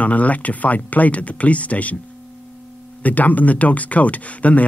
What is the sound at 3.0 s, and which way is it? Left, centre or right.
Speech, left.